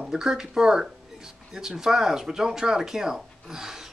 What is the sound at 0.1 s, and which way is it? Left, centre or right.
Speech, centre.